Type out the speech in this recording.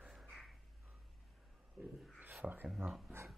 Fucking nuts.